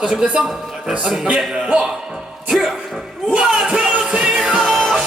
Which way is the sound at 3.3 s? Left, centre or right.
Centre.